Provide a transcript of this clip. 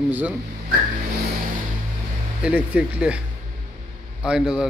Elektrikli aynalar.